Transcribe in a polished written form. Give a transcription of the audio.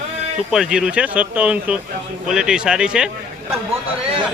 Super જીરું છે, 5700, quality સારી છે.